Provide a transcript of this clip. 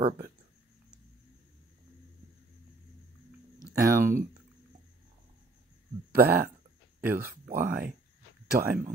It. And that is why diamonds.